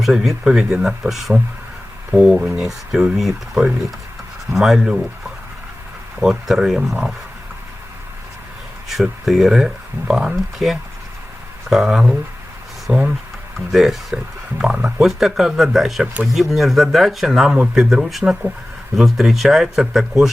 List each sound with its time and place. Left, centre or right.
0.0 s speech: centre
6.2 s speech: centre
8.9 s speech: centre
13.7 s speech: centre
15.0 s speech: centre